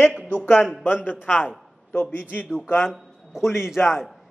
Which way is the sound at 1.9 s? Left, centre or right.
Left.